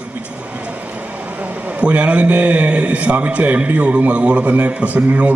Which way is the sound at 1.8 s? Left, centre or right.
Right.